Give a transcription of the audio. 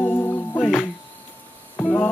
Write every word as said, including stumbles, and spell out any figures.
Way.